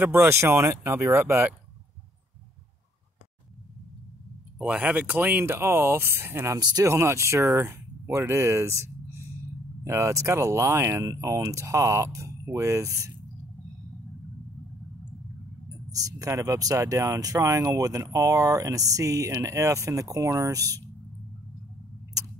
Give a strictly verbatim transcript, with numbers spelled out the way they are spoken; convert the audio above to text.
A brush on it, and I'll be right back. Well, I have it cleaned off, and I'm still not sure what it is. Uh, it's got a lion on top with some kind of upside down triangle with an R and a C and an F in the corners.